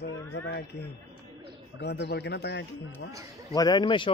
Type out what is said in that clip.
أمِس تگان کِہیٖنۍ۔ گاندربل کِنہ تگان کِہیٖنۍ۔ وۄنۍ مےٚ۔